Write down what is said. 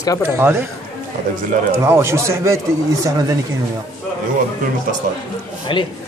هذا؟ هذا axillary. معود شو سحبت ينسحب ذني كاين وياه. هو بكل المتصلات. علي.